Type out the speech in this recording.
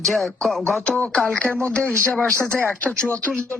গত কালকের মধ্যে হিসাব আসছে যে 174 জন।